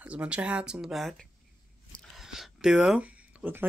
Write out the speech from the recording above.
Has a bunch of hats on the back. Buo with my